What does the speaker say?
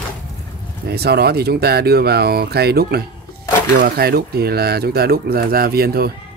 Đấy, sau đó thì chúng ta đưa vào khay đúc này. Đưa vào khay đúc thì là chúng ta đúc ra viên thôi.